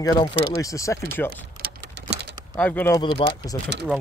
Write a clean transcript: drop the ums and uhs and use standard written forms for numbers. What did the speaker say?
Get on for at least a second shot. I've gone over the back because I took the wrong.